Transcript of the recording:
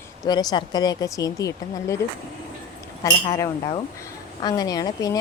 ഇതുപോലെ ശർക്കരയൊക്കെ ചീന്തിയിട്ട് നല്ലൊരു പലഹാരം ഉണ്ടാവും. അങ്ങനെയാണ്. പിന്നെ.